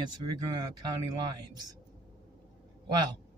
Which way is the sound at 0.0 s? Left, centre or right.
Centre.